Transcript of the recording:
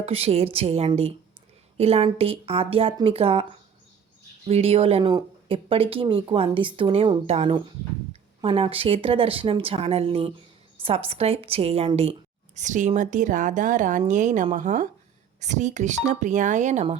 Share చేయండి. ఇలాంటి ఆధ్యాత్మిక వీడియోలను ఎప్పటికీ మీకు అందిస్తూనే ఉంటాను. మన క్షేత్ర దర్శనం ఛానల్ని సబ్స్క్రైబ్ చేయండి. శ్రీమతి రాధారాణ్యై నమః. శ్రీకృష్ణ ప్రియాయ నమః.